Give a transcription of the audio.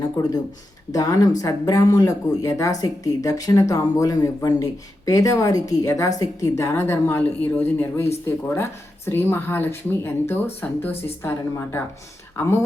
తినకూడదు. దానం సద్బ్రాహ్మణులకు యథాశక్తి దక్షిణ తాంబూలం ఇవ్వండి. పేదవారికి యథాశక్తి దాన ధర్మాలు ఈరోజు నిర్వహిస్తే కూడా శ్రీ మహాలక్ష్మి ఎంతో సంతోషిస్తారనమాట.